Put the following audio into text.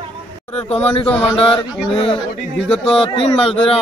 Commander উনি বিগত 3 মাস ধরে।